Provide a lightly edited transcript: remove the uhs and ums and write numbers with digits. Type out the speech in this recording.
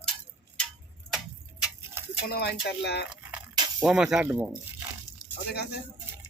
டிஃபனும் வாங்கி தரல. போமா, சாப்பிட்டு போங்க. அதே காசு.